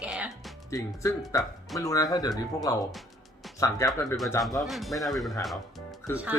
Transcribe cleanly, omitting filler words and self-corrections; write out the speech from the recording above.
แก จริง ซึ่งแต่ไม่รู้นะถ้าเดี๋ยวนี้พวกเราสั่ง Grab กันเป็นประจำก็ไม่น่ามีปัญหาเนาะคือ ใช่